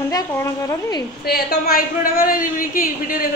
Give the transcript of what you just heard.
କ'ଣ କରନ୍ତି? ସେ ତମ ଆଇବ୍ରୋଟା କି ଭିଡ଼ିଓରେ।